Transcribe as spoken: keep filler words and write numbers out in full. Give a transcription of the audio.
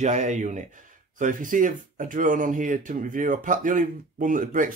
I unit. So if you see a, a drone on here to review, apart the only one that breaks